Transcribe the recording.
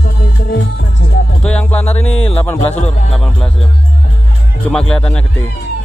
Untuk yang planar ini 18 lur, 18 ya. Cuma kelihatannya gede.